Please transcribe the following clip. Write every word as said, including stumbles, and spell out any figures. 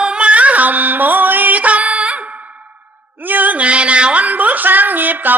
Má hồng môi thắm, như ngày nào anh bước sang nhịp cầu.